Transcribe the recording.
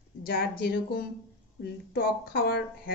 যার যেরকম টক খাওয়ার।